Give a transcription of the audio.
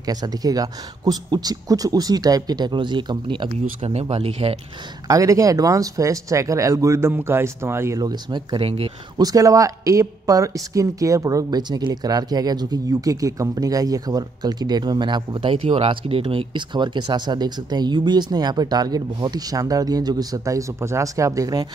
कैसा दिखेगा, कुछ उसी टाइप की टेक्नोलॉजी ये कंपनी अब यूज़ करने वाली है। आगे देखें, advance face tracker algorithm का इस्तेमाल ये लोग इसमें करेंगे। उसके अलावा ऐप पर skin care product बेचने के लिए करार किया गया, जो कि यूके की कंपनी का। ये खबर कल की डेट में मैंने आपको बताई थी और आज की डेट में इस खबर के साथ साथ देख सकते हैं यूबीएस ने यहाँ पे टारगेट बहुत ही शानदार दिए हैं, जो कि 2750 के आप देख रहे हैं।